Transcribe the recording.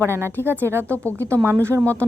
পারে না, ঠিক আছে? এটা তো প্রকৃত মানুষের মতন।